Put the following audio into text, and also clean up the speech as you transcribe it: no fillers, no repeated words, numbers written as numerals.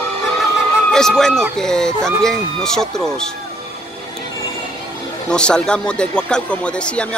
Es bueno que también nosotros nos salgamos del huacal, como decía mi